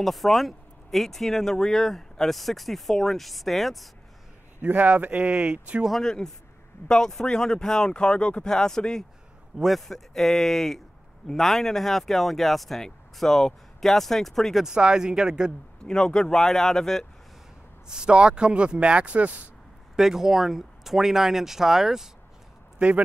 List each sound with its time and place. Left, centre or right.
0.0 s speech: centre
4.6 s speech: right
5.9 s speech: centre
14.6 s speech: centre
15.8 s speech: centre
17.8 s speech: centre
20.0 s speech: centre